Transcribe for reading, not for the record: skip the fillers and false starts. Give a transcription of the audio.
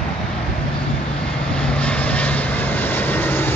(no speech)